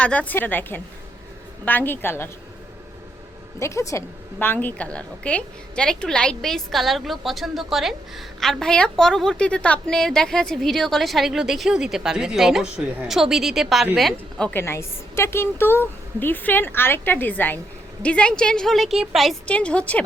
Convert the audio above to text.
কাজ আছে, এটা দেখেন বাঙ্গি কালার, দেখেছেন বাঙ্গি কালার। ওকে, যারা একটু লাইট বেস কালারগুলো পছন্দ করেন। আর ভাইয়া পরবর্তীতে তো আপনি দেখা যাচ্ছে ভিডিও কলে শাড়িগুলো দেখিয়েও দিতে পারবেন, তাই না? অবশ্যই, হ্যাঁ। ছবি দিতে পারবেন। ওকে, নাইস। এটা কিন্তু ডিফারেন্ট আরেকটা design. Design change হলে কি প্রাইস চেঞ্জ হচ্ছে?